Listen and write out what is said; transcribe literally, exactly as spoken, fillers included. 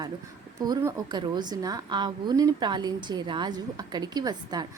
పూర్వం ఒక రోజున ఆ ఊరిని పాలించే రాజు అక్కడికి వస్తాడు.